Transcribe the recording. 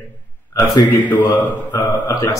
feed it to a classifier.